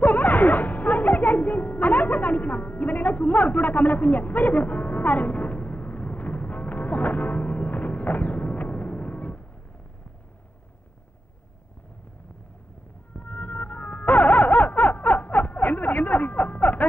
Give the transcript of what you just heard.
അനാവശ്യം കാണിക്കണം. ഇവനെല്ലാം ചുമ്മാ വിട്ടൂടാ കമലക്കുഞ്ഞ്. സാരമില്ല. എന്ത് പറ്റി? എന്ത് പറ്റി?